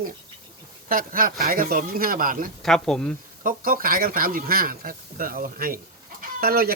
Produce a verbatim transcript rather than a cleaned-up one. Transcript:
ถ้าถ้าขายกระสอบยี่ห้าบาทนะ ครับผม เขาเขาขายกันสามสิบห้าถ้าถ้าเอาให้ ถ้าเราจะ